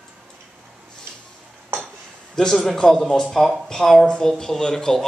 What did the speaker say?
This has been called the most powerful political